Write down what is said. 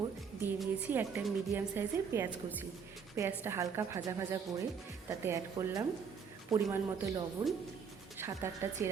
দিয়ে দিয়েছি একটা মিডিয়াম সাইজের পেঁয়াজ কুচি। পেঁয়াজটা হালকা ভাজা ভাজা করে তাতে অ্যাড করলাম পরিমাণ মতো লবণ, 7-8টা চেরা।